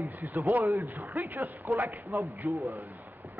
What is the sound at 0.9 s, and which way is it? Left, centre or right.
Speech, right.